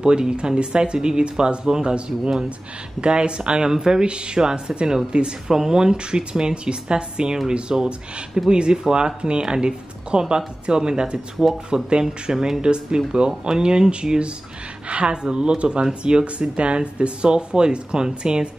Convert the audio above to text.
Body. You can decide to leave it for as long as you want. Guys, I am very sure and certain of this. From one treatment, you start seeing results. People use it for acne and they come back to tell me that it's worked for them tremendously well. Onion juice has a lot of antioxidants. The sulfur it contains.